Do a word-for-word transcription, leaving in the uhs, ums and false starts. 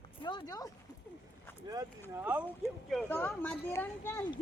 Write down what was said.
જો જો. આવું કેમ કયો? તો મારી દેરાણી ક્યાં?